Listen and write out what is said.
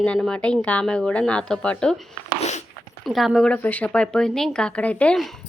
అనమాట. ఇంకా ఆమె కూడా నాతో పాటు, ఇంకా ఆమె కూడా ఫ్రెష్ అప్ అయిపోయింది. ఇంకా అక్కడైతే.